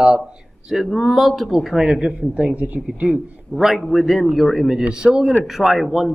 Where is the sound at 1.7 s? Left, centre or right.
Centre; by 3.0 s right.